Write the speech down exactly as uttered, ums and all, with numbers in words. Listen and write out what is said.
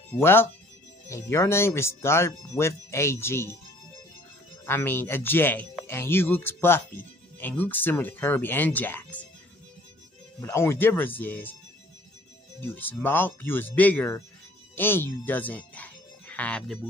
Well, if your name is start with a G, I mean a J, and you looks puffy, and look similar to Kirby and Jax. But the only difference is you is small, you is bigger, and you doesn't have the blue.